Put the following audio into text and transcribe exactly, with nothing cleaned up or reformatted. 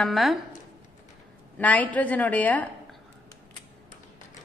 நம்ம நைட்ரஜனுடைய.